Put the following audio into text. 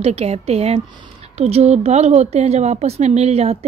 कहते हैं। तो जो बर होते हैं जब आपस में मिल जाते।